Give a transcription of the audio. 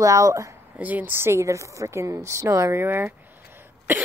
Out, as you can see, there's freaking snow everywhere.